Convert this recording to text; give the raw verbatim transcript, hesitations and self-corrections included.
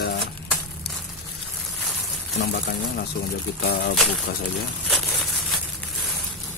Penampakannya langsung aja kita buka saja.